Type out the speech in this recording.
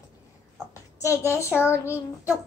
这个声音。